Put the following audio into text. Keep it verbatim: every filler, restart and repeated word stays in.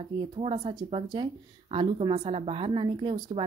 ताकि ये थोड़ा सा चिपक जाए, आलू का मसाला बाहर ना निकले। उसके बाद।